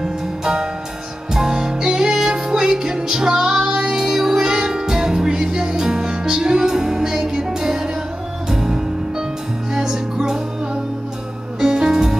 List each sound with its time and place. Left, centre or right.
0.0 s music: centre